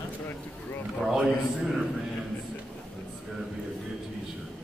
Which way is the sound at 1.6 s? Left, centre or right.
Centre.